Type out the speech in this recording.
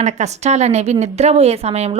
మన కష్టాలనేవి నిద్రపోయే సమయంలో.